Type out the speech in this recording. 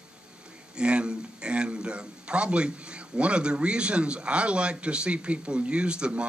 And probably one of the reasons I like to see people use the